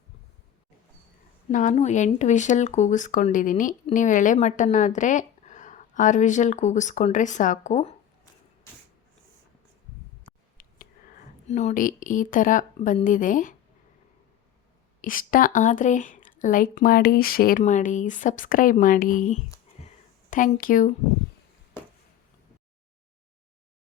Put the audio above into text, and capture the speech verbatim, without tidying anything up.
ನಾನು ಎಂಟು ವಿಷಲ್ ಕೂಗಿಸ್ಕೊಂಡಿದ್ದೀನಿ. ನೀವು ಎಳೆ ಮಟನ್ ಆದರೆ ಆರು ವಿಷಲ್ ಕೂಗಿಸ್ಕೊಂಡ್ರೆ ಸಾಕು. ನೋಡಿ, ಈ ಥರ ಬಂದಿದೆ. ಇಷ್ಟ ಆದರೆ ಲೈಕ್ ಮಾಡಿ, ಶೇರ್ ಮಾಡಿ, ಸಬ್ಸ್ಕ್ರೈಬ್ ಮಾಡಿ. Thank you.